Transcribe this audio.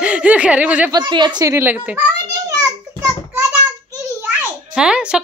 ये कह रही मुझे पत्ती अच्छी नहीं लगती। हैं?